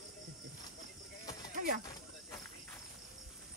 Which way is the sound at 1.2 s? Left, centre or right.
Centre.